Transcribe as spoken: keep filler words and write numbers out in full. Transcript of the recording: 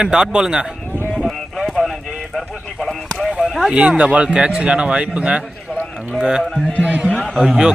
Dot பாலுங்க. இந்த பால் கேட்சுக்கான வாய்ப்புங்க அங்கே. ஐயோ.